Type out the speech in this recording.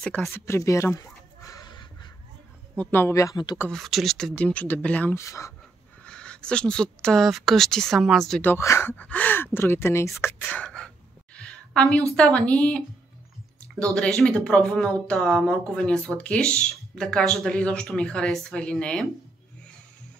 Сега се прибирам. Отново бяхме тук в училище в Димчо Дебелянов. Всъщност от вкъщи само аз дойдох. Другите не искат. Ами остава ни да отрежем и да пробваме от морковения сладкиш. Да кажа дали изобщо ми харесва или не.